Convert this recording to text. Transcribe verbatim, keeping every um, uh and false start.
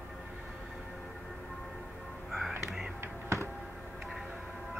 Alright, man.